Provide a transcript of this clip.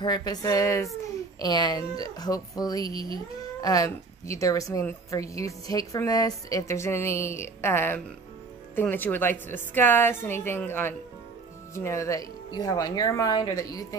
purposes, and hopefully there was something for you to take from this. If there's any thing that you would like to discuss, anything on, you know, that you have on your mind or that you think.